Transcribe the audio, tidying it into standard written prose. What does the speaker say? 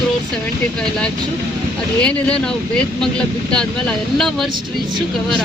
Crore 75 lakhs. ಅದು ಏನಿದೆ, ನಾವು ಬೇತಮಂಗಲ ಬಿಟ್ಟಾದ್ಮೇಲೆ ಆ ಎಲ್ಲ worst reach cover.